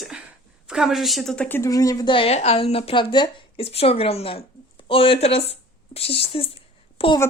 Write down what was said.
W kamerze się to takie duże nie wydaje, ale naprawdę jest przeogromne. Ale teraz przecież to jest połowa.